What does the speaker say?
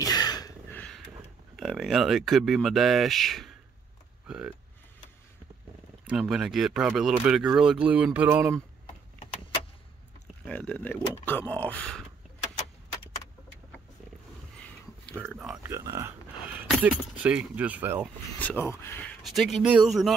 I mean, it could be my dash, but I'm gonna get probably a little bit of Gorilla Glue and put on them, and then they won't come off. They're not gonna stick. See, just fell. So sticky deals are not.